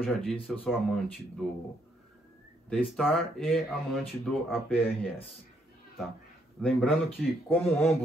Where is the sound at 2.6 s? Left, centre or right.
Centre.